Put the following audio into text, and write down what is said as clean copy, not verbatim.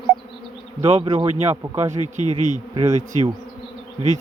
Доброго дня, покажу, який рій прилетів. Дивіться.